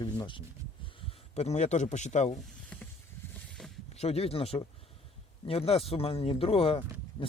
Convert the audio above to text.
Відношення. Поэтому я тоже посчитав, що удивительно, що ні одна сума, ні друга не.